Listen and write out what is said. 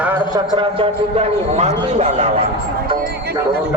चार चक्राच्या ठिकाणी मांडीला लावा. दोन.